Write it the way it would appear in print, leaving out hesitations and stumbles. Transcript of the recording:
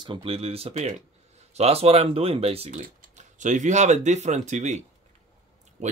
Completely disappearing. So that's what I'm doing basically. So if you have a different TV, what